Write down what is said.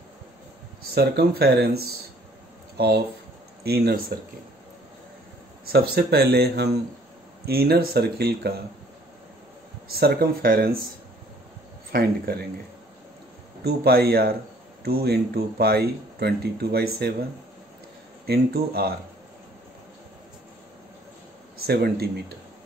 Circumference of inner circle. सबसे पहले हम इनर सर्किल का सर्कमफेरेंस फाइंड करेंगे। 2 pi r, 2 into pi 22/7 into r 70 metre.